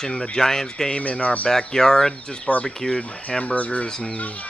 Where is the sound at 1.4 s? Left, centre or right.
Centre.